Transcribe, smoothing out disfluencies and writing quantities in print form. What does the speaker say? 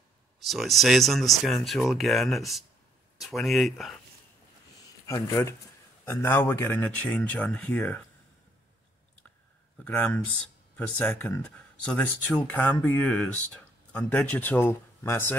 So it says on the scan tool again, it's 2800, and now we're getting a change on here, the grams per second. So this tool can be used on digital mass.